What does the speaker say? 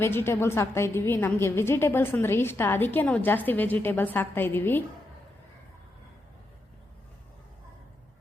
Vegetables ಹಾಕ್ತಾ ಇದ್ದೀವಿ. ನಮಗೆ ವೆಜಿಟೇಬಲ್ಸ್ ಅಂದರೆ ಇಷ್ಟ, ಅದಕ್ಕೆ ನಾವು ಜಾಸ್ತಿ ವೆಜಿಟೇಬಲ್ಸ್ ಹಾಕ್ತಾ ಇದ್ದೀವಿ.